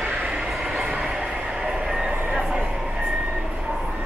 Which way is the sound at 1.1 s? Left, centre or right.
Centre.